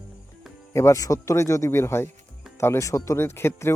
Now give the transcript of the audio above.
এবার 70-এ যদি বের হয় তাহলে 70-এর ক্ষেত্রেও।